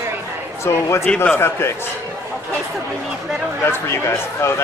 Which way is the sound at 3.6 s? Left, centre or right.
Left.